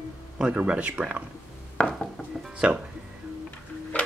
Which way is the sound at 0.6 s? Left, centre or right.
Right.